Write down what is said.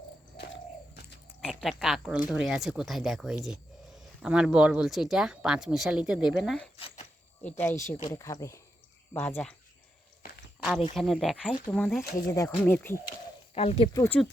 একটা কাঁকরোল ধরে আছে কোথায় দেখো, এই যে আমার বর বলছে এটা পাঁচ মিশালিতে দেবে না, এটা এসে করে খাবে ভাজা। আর এখানে দেখাই তোমাদের, এই যে দেখো মেথি, কালকে প্রচুর।